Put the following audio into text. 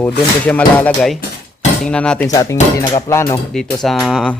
Doon ko siya malalagay. Tingnan natin sa ating pinakaplano dito sa